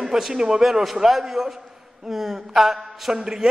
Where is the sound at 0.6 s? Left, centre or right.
Centre.